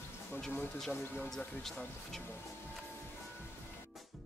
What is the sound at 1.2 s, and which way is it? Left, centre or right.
Speech, centre.